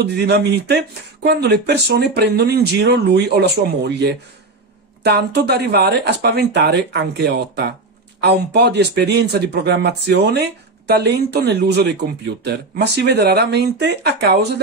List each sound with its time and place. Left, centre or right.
0.0 s speech: right